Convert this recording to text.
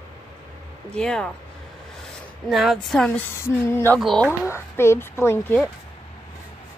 Yeah. Now it's time to snuggle Babe's blanket.